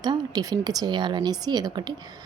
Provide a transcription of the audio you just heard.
టిఫిన్కి చేయాలనేసి ఏదో ఒకటి.